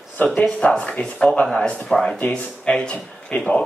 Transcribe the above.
So this task is organized by these 8 people.